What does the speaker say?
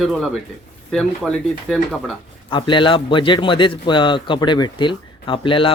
रोला भेटेल, same quality, same कपडा. आपल्याला बजेटमध्येच कपडे भेटतील आपल्याला.